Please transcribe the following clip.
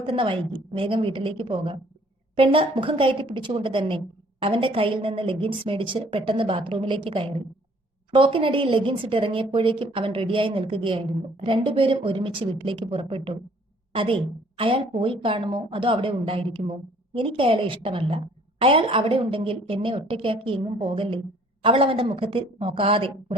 തന്നെ വൈകി, വേഗം വീട്ടിലേക്ക് പോകാം. പെണ്ണ് മുഖം കയറ്റി പിടിച്ചുകൊണ്ട് തന്നെ അവന്റെ കയ്യിൽ നിന്ന് ലെഗിൻസ് മേടിച്ച് പെട്ടെന്ന് ബാത്റൂമിലേക്ക് കയറി. ഫ്രോക്കിനടിയിൽ ലെഗിൻസ് ഇട്ടിറങ്ങിയപ്പോഴേക്കും അവൻ റെഡിയായി നിൽക്കുകയായിരുന്നു. രണ്ടുപേരും ഒരുമിച്ച് വീട്ടിലേക്ക് പുറപ്പെട്ടു. അതെ, അയാൾ പോയി കാണുമോ അതോ അവിടെ ഉണ്ടായിരിക്കുമോ? എനിക്ക് അയാളെ ഇഷ്ടമല്ല. അയാൾ അവിടെ ഉണ്ടെങ്കിൽ എന്നെ ഒറ്റയ്ക്കാക്കി എങ്ങും പോകല്ലേ. അവൾ അവന്റെ മുഖത്ത് നോക്കാതെ.